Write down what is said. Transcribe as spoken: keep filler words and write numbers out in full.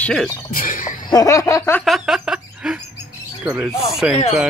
Shit. Got it at the same time.